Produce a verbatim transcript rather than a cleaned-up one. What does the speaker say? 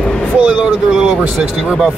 Fully loaded, they're a little over sixty. We're about